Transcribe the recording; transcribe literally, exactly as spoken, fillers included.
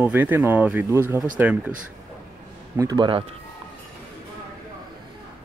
noventa e nove, duas garrafas térmicas. Muito barato.